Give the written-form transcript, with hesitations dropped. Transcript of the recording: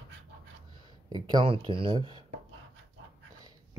Et 49.